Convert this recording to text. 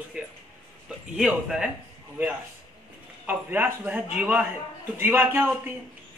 तो ये होता है व्यास। अब व्यास वह जीवा है, तो जीवा क्या होती है?